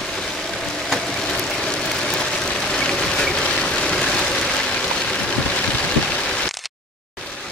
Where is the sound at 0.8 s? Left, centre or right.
Centre.